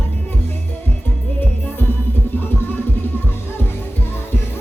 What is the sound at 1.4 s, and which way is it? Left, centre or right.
Music, left.